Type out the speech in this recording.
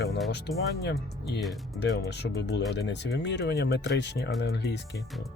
Налаштування і дивимося, щоб були одиниці вимірювання метричні, а не англійські. Ну,